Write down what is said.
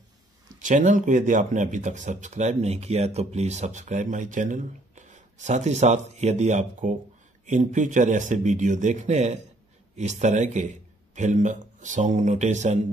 Channel को यदि आपने अभी तक सब्सक्राइब नहीं किया है तो please subscribe my channel. साथ ही साथ यदि आपको इन फ्यूचर ऐसे वीडियो देखने हैं इस तरह के film song notation.